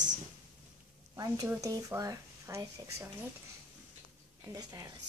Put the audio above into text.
1, 2, 3, 4, 5, 6, 7, 8, and the spirals.